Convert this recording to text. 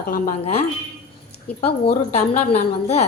பார்க்கலாம் வாங்க. இப்போ ஒரு டம்ளர் நான் வந்து